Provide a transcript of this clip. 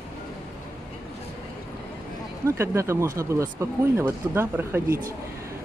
Но когда-то можно было спокойно вот туда проходить.